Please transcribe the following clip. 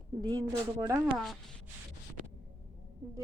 దీంతో కూడా.